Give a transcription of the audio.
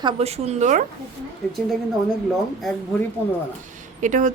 খাবো সুন্দর। এই চেনটা কিন্তু অনেক লং, 1 ভরি 15 আনা। এটা।